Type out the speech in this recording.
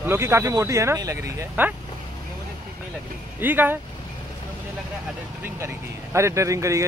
लौकी काफी मोटी है ना? नहीं लग रही है। हैं? ये मुझे ठीक नहीं लग रही है। ये क्या है? इसमें मुझे लग रहा है अडल्टरिंग करी गई है। अरे डरिंग करी गई।